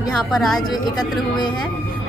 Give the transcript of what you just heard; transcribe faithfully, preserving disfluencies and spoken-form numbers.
यहाँ पर आज एकत्र हुए हैं।